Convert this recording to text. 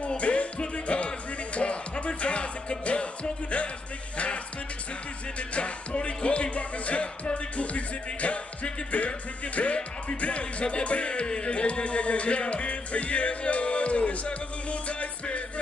Flipping cars, reading car. I'm advising, compare, smoking ass, making cash, spinning cookies in the top, 40 cookie rockers, burning cookies in the air, drinking beer, I'll be probably drinking beer. Yeah. For years, yo. Shaka Zulu tight spin.